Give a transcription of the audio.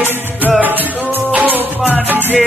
लखतो पानी।